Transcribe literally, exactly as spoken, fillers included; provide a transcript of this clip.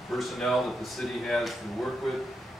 Personnel that the city has to work with.